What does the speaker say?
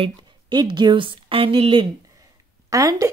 It gives aniline and